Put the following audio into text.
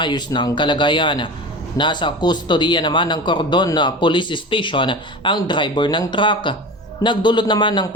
Ayos ng kalagayan. Nasa kustodiya naman ng Cordon Police Station ang driver ng truck. Nagdulot naman ng